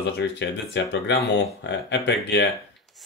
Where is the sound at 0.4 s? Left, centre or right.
Left.